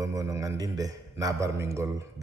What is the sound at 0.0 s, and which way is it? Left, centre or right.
A man's voice, centre.